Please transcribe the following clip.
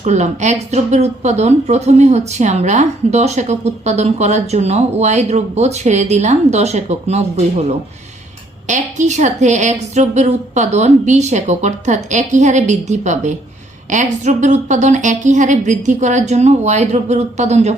করলাম। এক্স দ্রব্যের উৎপাদন প্রথমে হচ্ছে আমরা 10 একক উৎপাদন করার জন্য ওয়াই দ্রব্য ছেড়ে দিলাম 10 একক, 90 হলো। একই সাথে এক্স দ্রব্যের উৎপাদন 20 একক, অর্থাৎ একই হারে বৃদ্ধি পাবে। এক্স দ্রব্যের উৎপাদন একই হারে বৃদ্ধি করার জন্য ওয়াই দ্রব্যের উৎপাদন যখন